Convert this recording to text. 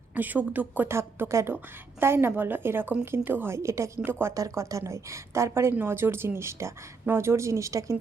সুখ দুঃখ থাকতো কেন, তাই না বলো? এরকম কিন্তু হয়, এটা কিন্তু কথার কথা নয়। তারপরে নজর জিনিসটা কিন্তু।